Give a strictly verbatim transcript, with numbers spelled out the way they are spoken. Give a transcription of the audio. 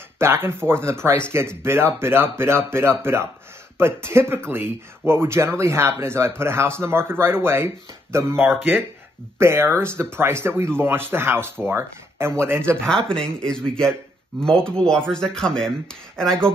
Back and forth, and the price gets bid up, bid up, bid up, bid up, bid up. But typically, what would generally happen is if I put a house in the market right away, the market bears the price that we launched the house for. And what ends up happening is we get multiple offers that come in, and I go